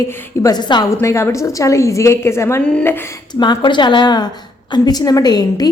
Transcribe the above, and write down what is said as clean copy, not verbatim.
ఈ బస్సెస్ ఆగుతున్నాయి కాబట్టి సో చాలా ఈజీగా ఎక్కేసాము. అండ్ మాకు కూడా చాలా అనిపించింది అనమాట, ఏంటి.